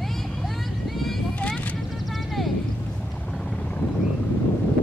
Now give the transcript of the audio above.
BEP, cercle de 20 mètres.